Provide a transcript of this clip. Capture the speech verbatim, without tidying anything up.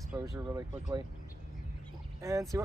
Exposure really quickly and see what